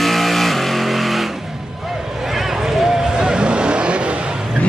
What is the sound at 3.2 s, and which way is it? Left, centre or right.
Vehicle, right.